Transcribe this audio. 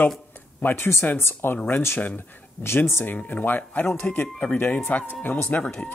So my 2 cents on Renshen ginseng and why I don't take it every day. In fact, I almost never take it.